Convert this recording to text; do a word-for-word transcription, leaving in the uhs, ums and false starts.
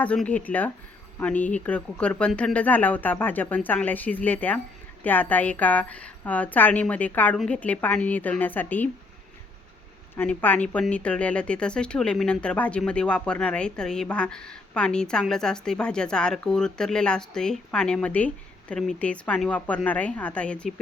भाजून घेतलं आणि इकडं कुकर पण थंड झाला होता, भाज्या पण चांगल्या शिजल्या त्या. त्या आता एका चाळणीमध्ये काढून घेतले पाणी नितळण्यासाठी आणि पाणी पण नितळलेलं ते तसंच ठेवले, मी नंतर भाजीमध्ये वापरणार आहे. तर हे भा पाणी चांगलंच असते, भाज्याचा अर्क उतरलेला असतो आहे पाण्यामध्ये, तर मी तेच पाणी वापरणार आहे. आता ह्याची.